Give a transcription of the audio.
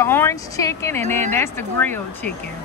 Orange chicken, and then that's the grilled chicken.